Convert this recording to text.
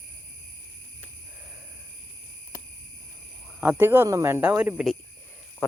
അധികമൊന്നും വേണ്ട, ഒരു പിടി.